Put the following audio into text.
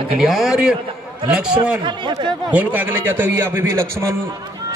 के लिए और लक्ष्मण बॉल को आगे ले जाते हुए अभी भी लक्ष्मण।